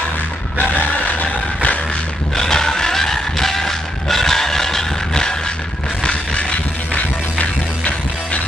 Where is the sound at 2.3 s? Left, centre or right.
Centre.